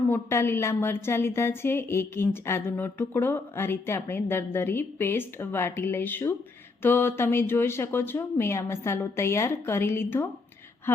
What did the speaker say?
મોટા લીલા મરચાં લીધા છે, 1 ઇંચ આદુનો ટુકડો. આ રીતે આપણે દરદરી પેસ્ટ વાટી લઈશું. તો તમે જોઈ શકો છો, મેં આ મસાલો તૈયાર કરી લીધો.